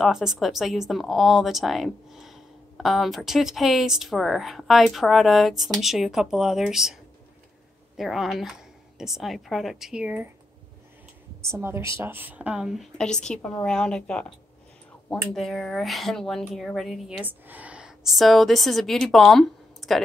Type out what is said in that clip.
Office clips. I use them all the time. For toothpaste, for eye products. Let me show you a couple others. They're on this eye product here. Some other stuff. I just keep them around. I've got one there and one here ready to use. So this is a beauty balm. It's got